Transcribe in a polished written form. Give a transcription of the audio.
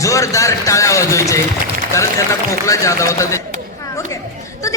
जोरदार टाळ्या वाजवायचे, कारण त्यांना खोकला जादा होता ते. ओके, तो.